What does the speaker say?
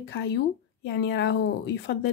Cailloux، يعني راهو يفضل.